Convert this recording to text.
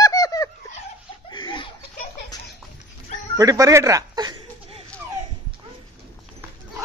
పొట్టి పరిగెట్టరా.